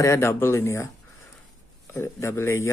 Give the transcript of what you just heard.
Ya, double ini ya, double layer.